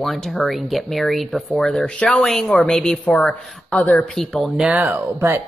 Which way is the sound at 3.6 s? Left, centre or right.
Left.